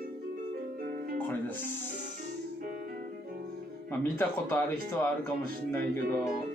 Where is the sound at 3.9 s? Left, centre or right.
Centre.